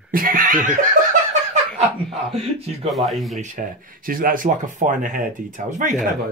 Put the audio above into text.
No, she's got like English hair. That's like a finer hair detail. It's very clever.